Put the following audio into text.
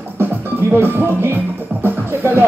B-Boy Funky, chécalo.